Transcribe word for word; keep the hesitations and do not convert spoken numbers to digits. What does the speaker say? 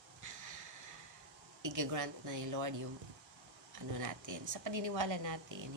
I-grant na ni Lord yung ano natin. Sa paniniwala natin.